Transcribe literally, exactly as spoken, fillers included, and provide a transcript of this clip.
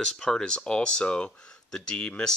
This part is also the demystifier.